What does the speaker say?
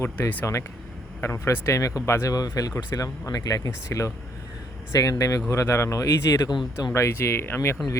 করতে হয়েছে অনেক, কারণ ফার্স্ট টাইমে খুব বাজেভাবে ফেল করছিলাম, অনেক ল্যাকিংস ছিল। সেকেন্ড টাইমে ঘুরে দাঁড়ানো, এই যে এরকম তোমরা এই যে আমি এখন।